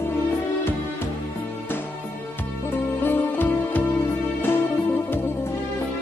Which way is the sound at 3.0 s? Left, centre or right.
Left.